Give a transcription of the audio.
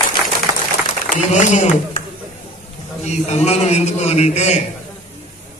ఈరోజు ఈ సన్మానం ఎందుకు అని అంటే,